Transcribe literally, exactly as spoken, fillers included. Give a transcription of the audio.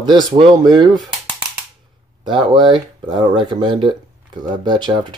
This will move that way, but I don't recommend it because I bet you after